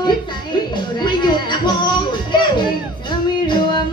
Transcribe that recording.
ไม่หยุดนะพระองค์ เธอไม่รู้ว่า